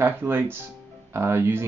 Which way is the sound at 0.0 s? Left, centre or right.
Right.